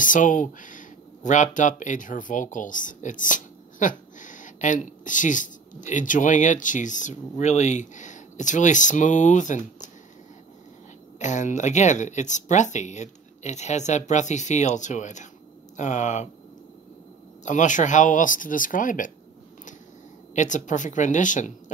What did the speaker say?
So wrapped up in her vocals. It's and she's enjoying it. It's really smooth and again, it's breathy. It has that breathy feel to it. I'm not sure how else to describe it. It's a perfect rendition.